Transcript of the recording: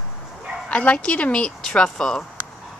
I'd like you to meet Truffle.